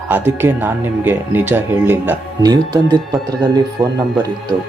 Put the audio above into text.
ಅದಕ್ಕೆ ನಾನು ನಿಮಗೆ ನಿಜ ಹೇಳಲಿಲ್ಲ. ನೀವು ತಂದಿದ್ದ ಪತ್ರದಲ್ಲಿ ಫೋನ್ ನಂಬರ್ ಇತ್ತು.